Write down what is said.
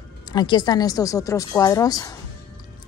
Aquí están estos otros cuadros.